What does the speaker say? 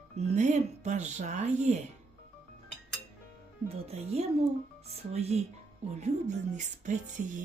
не бажає. Додаємо свої улюблені спеції.